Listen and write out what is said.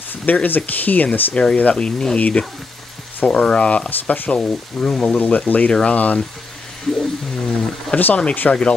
There is a key in this area that we need for a special room a little bit later on. I just want to make sure I get all